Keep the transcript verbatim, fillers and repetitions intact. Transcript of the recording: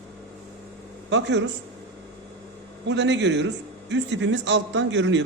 Bakıyoruz. Burada ne görüyoruz? Üst ipimiz alttan görünüyor.